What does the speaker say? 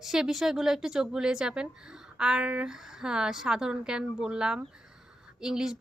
সে বিষয়গুলো একটু চোখ বুলিয়ে যাবেন। আর সাধারণ জ্ঞান বললাম, ইংলিশ।